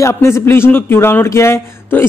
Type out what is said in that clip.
आपने इस एप्लीकेशन को क्यों डाउनलोड किया है, तो।